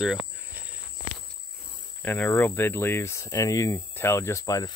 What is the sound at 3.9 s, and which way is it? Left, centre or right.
Speech, left.